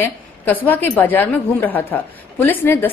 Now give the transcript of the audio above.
कस्बा के बाजार में घूम रहा था। पुलिस ने 10